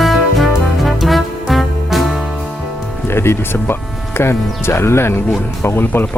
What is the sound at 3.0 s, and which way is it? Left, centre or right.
Speech, left.